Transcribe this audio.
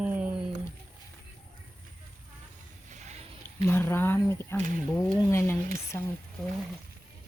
Marami ang bunga ng isang puno.